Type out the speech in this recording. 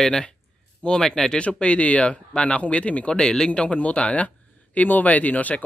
Này, mua mạch này trên Shopee thì bạn nào không biết thì mình có để link trong phần mô tả nhé. Khi mua về thì nó sẽ có.